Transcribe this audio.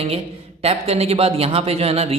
Tap करने के बाद यहाँ पे जो है ना।